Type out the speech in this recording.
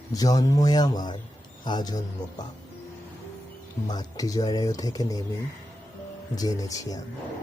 জন্মই আমার আজন্ম পাপ, মাতৃজরায়ু থেকে নেমে জেনেছি আমি।